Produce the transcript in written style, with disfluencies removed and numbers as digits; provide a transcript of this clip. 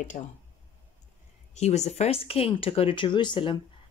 He was the first king to go to Jerusalem.